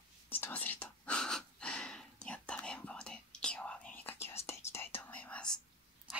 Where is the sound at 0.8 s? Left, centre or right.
Centre.